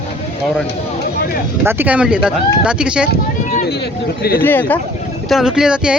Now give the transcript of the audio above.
दाती काय म्हणले? दाती कशी आहेत? धुतलेली आहेत का मित्रांनो? धुतलेली जाती आहे.